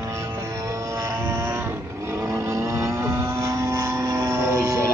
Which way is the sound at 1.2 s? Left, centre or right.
Right.